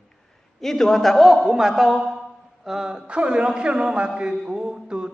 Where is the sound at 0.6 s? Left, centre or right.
Centre.